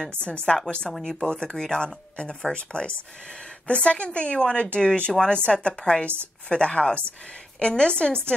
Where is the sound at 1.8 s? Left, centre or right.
Left.